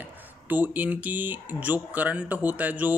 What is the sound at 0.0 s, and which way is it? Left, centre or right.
Speech, right.